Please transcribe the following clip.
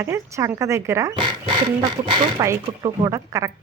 అలాగే చంక దగ్గర కింద కుట్టు పై కుట్టు కూడా కరెక్ట్.